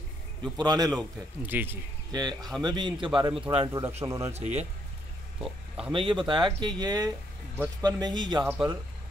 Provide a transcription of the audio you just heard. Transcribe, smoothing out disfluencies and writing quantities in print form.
जो पुराने लोग थे। जी जी। कि हमें भी इनके बारे में थोड़ा इंट्रोडक्शन होना चाहिए। तो हमें ये बताया कि ये बचपन में ही यहाँ पर।